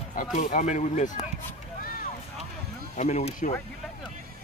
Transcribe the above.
How close? How many we missing? How many we short?